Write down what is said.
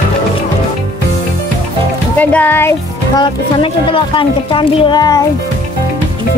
Oke guys, kalau ke sana kita bakalan ke candi guys.